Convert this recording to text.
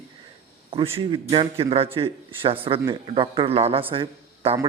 कृषी विज्ञान केंद्राचे शास्त्रज्ञ डॉक्टर लालासाहेब तांबडे.